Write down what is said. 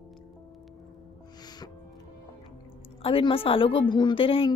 अब इन मसालों को भूनते रहेंगे।